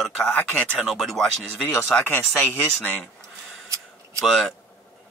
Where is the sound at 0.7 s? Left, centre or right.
Centre.